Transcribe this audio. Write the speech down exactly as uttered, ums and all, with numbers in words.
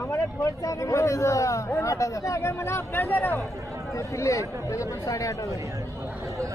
आठ हजार. ते पिल्ले आहेत, त्याचं पण साडेआठ हजार.